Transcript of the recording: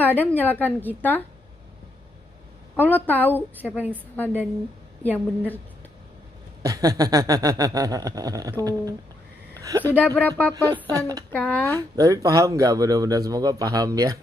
Ada yang menyalahkan kita. Allah tahu siapa yang salah dan yang benar gitu. Tuh. Sudah berapa pesan, Kak? Tapi paham nggak? Mudah-mudahan semoga paham ya.